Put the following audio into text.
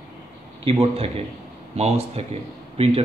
Keyboard থাকে, mouse থাকে, printer.